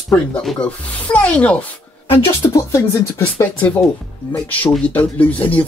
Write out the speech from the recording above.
Spring that will go flying off. And just to put things into perspective, oh, make sure you don't lose any of